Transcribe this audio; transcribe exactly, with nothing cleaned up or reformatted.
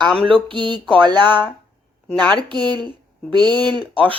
আমলকি, কলা, নারকেল, বেল।